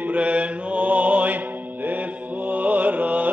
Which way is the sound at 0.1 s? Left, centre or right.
Right.